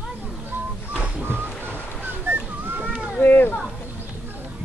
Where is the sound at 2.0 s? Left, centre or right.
Right.